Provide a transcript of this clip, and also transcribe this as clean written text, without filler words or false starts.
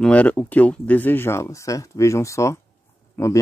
Não era o que eu desejava, certo? Vejam só, uma bem